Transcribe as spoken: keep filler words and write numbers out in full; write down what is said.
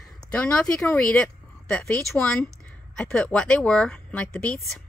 Don't know if you can read it, but for each one, I put what they were, like the beets.